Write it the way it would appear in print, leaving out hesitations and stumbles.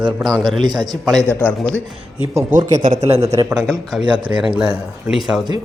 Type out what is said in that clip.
திரைப்படம் அங்கே ரிலீஸ் ஆச்சு பழைய தேட்டராக இருக்கும்போது. இப்போ 4K தரத்தில் இந்த திரைப்படங்கள் கவிதா திரையரங்கில் ரிலீஸ் ஆகுது.